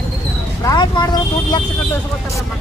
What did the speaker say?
Private ಮಾಡಿದ್ರೆ ದುಡ್ಡು ಲಕ್ಷ ಕಟ್ಟಲೆ ಇಸ್ಕೊತಾರೆ.